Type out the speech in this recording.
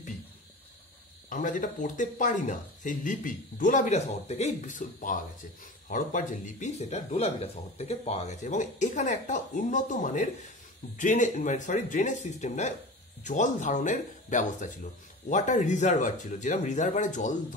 আমরা যেটা পড়তে পারি না, সেই লিপি ডোলাভিরা শহর থেকেই পাওয়া গেছে। হরপ্পার যে লিপি সেটা ডোলাভিরা শহর থেকে পাওয়া গেছে। এবং এখানে একটা উন্নত মানের ড্রেনেজ সিস্টেম নয়, জল ধারণের ব্যবস্থা ছিল, ওয়াটার রিজার্ভার ছিল। যেরকম রিজার্ভারে জল